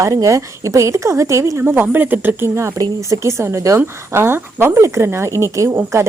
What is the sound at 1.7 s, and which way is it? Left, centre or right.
Speech, right.